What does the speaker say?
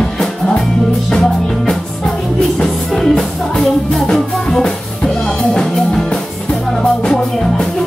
От переживаний старенькой сестры станем добиваю. Сцена на кухне, сцена на балконе.